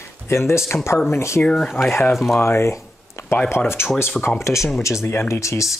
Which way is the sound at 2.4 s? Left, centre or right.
Left.